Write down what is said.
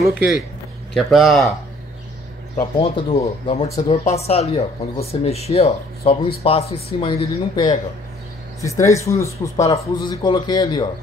Coloquei, que é pra ponta do amortecedor passar ali, ó. Quando você mexer, ó, sobra um espaço em cima ainda, ele não pega, ó. Fiz três furos pros parafusos e coloquei ali, ó.